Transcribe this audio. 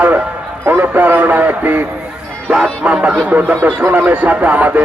অনুপ্রেরণায় একটি black mamba কিন্তু অত্যন্ত সুনামের সাথে আমাদের।